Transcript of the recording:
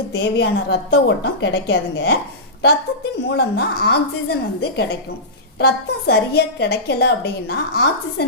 தேவையான ரத்த ஓட்டம் கிடைக்காதுங்க. ரத்தத்தின் மூலம்தான் ஆக்சிஜன் வந்து கிடைக்கும். ரத்தம் சரியாக கிடைக்கல அப்படின்னா ஆக்சிஜன்.